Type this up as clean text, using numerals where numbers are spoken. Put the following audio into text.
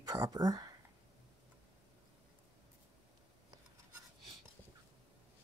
Proper.